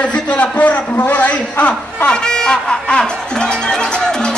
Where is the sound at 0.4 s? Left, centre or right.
Left.